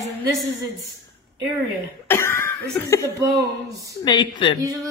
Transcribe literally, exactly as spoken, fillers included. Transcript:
And this is its area. This is the bones. Nathan. These are